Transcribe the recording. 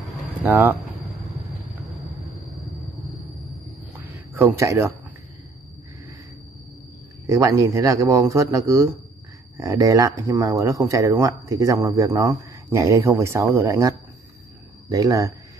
Đó, không chạy được. Thì các bạn nhìn thấy là cái bo công suất nó cứ đề lại nhưng mà nó không chạy được đúng không ạ? Thì cái dòng làm việc nó nhảy lên 0,6 rồi lại ngắt. Đấy là.